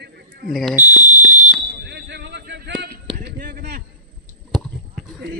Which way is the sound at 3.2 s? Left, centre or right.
Right.